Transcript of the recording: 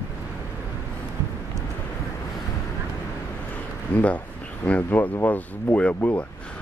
Да, у меня два сбоя было.